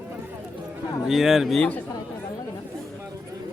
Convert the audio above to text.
ভিড় আর ভিড়।